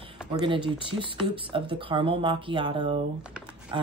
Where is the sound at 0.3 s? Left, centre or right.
Centre.